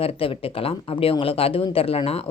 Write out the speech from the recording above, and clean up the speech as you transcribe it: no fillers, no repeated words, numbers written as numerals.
வறுத்து விட்டுக்கலாம். அப்படி உங்களுக்கு அதுவும் தெரிலனா.